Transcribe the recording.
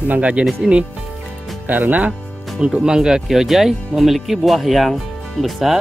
mangga jenis ini? Karena untuk mangga Kiojai memiliki buah yang besar.